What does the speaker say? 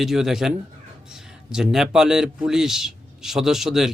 Video দেখেন যে নেপালের পুলিশ সদস্যদের।